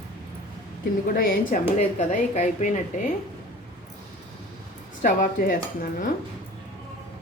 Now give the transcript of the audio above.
కింద కూడా ఏం చెమ్మలేదు కదా, ఇక అయిపోయినట్టే. స్టవ్ ఆఫ్ చేసేస్తున్నాను.